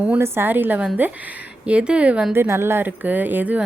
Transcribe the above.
3 சாரியில் வந்து எது வந்து நல்லா இருக்குது, எது.